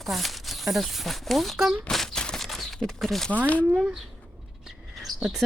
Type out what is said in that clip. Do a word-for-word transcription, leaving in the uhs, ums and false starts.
Така розпаковка. Відкриваємо. Оце.